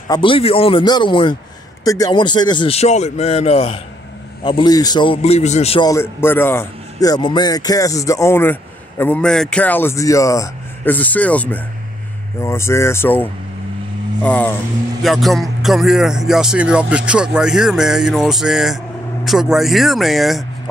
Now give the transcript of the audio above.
I believe he owned another one. I think that I want to say this in Charlotte, man. I believe so. I believe it's in Charlotte. But yeah, my man Cass is the owner, and my man Cal is the salesman. You know what I'm saying? So y'all come here. Y'all seen it off this truck right here, man. You know what I'm saying? Truck right here, man.